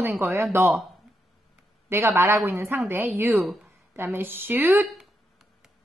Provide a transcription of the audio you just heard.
거예요. 너. 내가 말하고 있는 상대 you. 그 다음에 should.